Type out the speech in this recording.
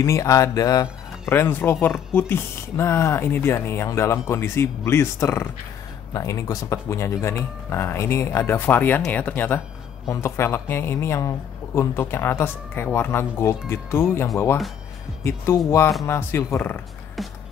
Ini ada Range Rover putih. Nah, ini dia nih yang dalam kondisi blister. Nah, ini gue sempat punya juga nih. Nah, ini ada variannya ya ternyata. Untuk velgnya ini yang untuk yang atas kayak warna gold gitu, yang bawah itu warna silver.